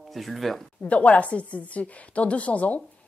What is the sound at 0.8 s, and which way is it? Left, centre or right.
Speech, left.